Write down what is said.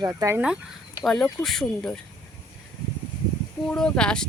তাই না বলো? খুব সুন্দর পুরো গাছ।